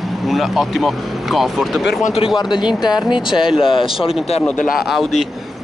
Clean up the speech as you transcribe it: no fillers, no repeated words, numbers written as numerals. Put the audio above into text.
Un ottimo comfort. Per quanto riguarda gli interni, c'è il solito interno della Audi.